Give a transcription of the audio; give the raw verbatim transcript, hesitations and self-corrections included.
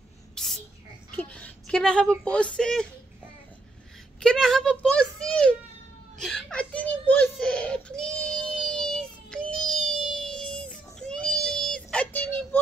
Psst. Can, can I have a bossy? Can I have a bossy? A teeny bossy, please, please, please. A teeny.